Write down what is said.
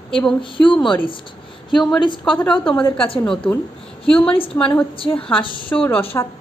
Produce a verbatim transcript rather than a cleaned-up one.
এবং হিউমারিস্ট। হিউমারিস্ট কথাটাও তোমাদের কাছে নতুন। হিউমারিস্ট মানে হচ্ছে হাস্য রসাত্মক।